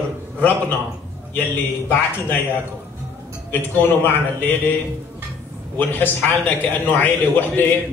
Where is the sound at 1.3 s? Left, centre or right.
Left.